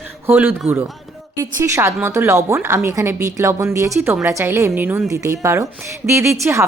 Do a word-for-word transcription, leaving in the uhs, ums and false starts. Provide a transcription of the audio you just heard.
হলুদ গুঁড়ো। দিচ্ছি স্বাদ মতো লবণ। আমি এখানে বিট লবণ দিয়েছি, তোমরা চাইলে এমনি নুন দিতেই পারো। দিয়ে দিচ্ছি হাফ।